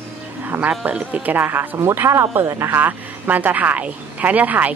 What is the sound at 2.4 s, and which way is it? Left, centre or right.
Speech, right.